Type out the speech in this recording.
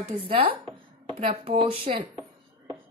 What is the proportion?